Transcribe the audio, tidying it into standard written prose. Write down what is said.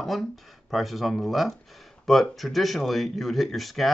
One. Price is on the left. But traditionally, you would hit your scan.